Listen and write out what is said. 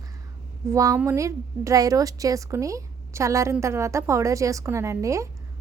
వాముని dry roast చేసుకుని చల్లారిన తర్వాత పౌడర్ చేసుకున్నానండి.